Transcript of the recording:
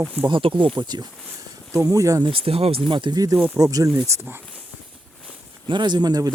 Багато клопотів. Тому я не встигав знімати відео про бджільництво. Наразі в мене.